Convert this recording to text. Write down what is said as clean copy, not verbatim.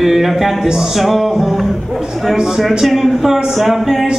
Look at this soul, still searching for salvation.